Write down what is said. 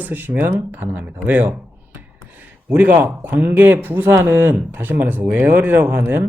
쓰시면 가능합니다. 왜요? 우리가 관계 부사는 다시 말해서 where이라고 하는